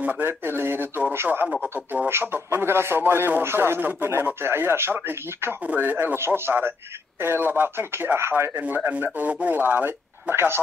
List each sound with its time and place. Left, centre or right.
0.0 s speech: right
0.3 s speech: right
3.4 s speech: right
5.8 s speech: right
6.1 s speech: right
8.5 s speech: right
10.3 s speech: right